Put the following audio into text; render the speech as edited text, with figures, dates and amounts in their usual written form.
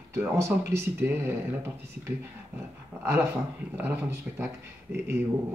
En simplicité, elle a participé à la fin du spectacle et au